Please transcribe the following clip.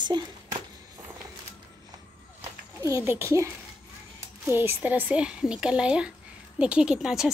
ये देखिए, ये इस तरह से निकल आया। देखिए कितना अच्छा।